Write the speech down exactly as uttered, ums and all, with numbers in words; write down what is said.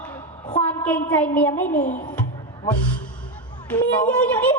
ความเกรงใจเมียไม่มี ไม่ เมียยืนอยู่นี่